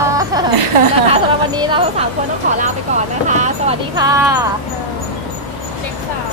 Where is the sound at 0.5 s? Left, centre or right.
Right.